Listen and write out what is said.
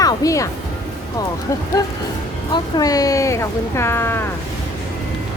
ล่าพี่อ่ะ อ๋อ โอเค ขอบคุณค่ะ